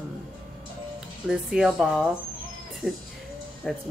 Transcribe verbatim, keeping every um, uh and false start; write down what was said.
Lucille Ball. That's